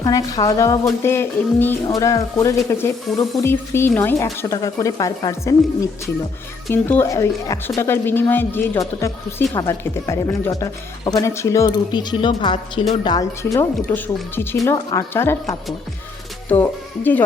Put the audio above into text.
ওখানে খাওয়া দাওয়া বলতে এমনি ওরা করে রেখেছে, পুরোপুরি ফ্রি নয়, 100 টাকা করে পার পারসন নিচ্ছিল। কিন্তু ওই 100 টাকার বিনিময়ে যে যতটা খুশি খাবার খেতে পারে, মানে যটা ওখানে ছিল রুটি ছিল, ভাত ছিল, ডাল ছিল, দুটো সবজি ছিল, আচার আর পাঁপড়। তো যে।